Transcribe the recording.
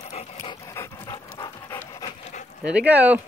There they go.